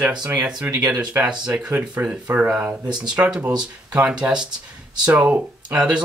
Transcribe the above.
Something I threw together as fast as I could for this Instructables contest. So there's